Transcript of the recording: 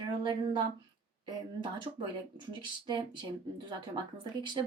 Aralarında daha çok böyle üçüncü kişide, şey düzeltiyorum, aklınızdaki kişide.